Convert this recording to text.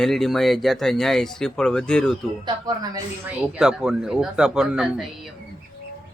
મેલડીમાં એ જ્યાં થાય ન્યાય શ્રીફળ વધેર્યું હતું. ઉગતા પોરના.